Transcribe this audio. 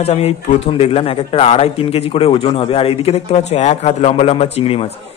আমি এই প্রথম দেখলাম, এক একটা 2.5-3 কেজি করে ওজন হবে। আর এইদিকে দেখতে পাচ্ছ এক হাত লম্বা লম্বা চিংড়ি মাছ।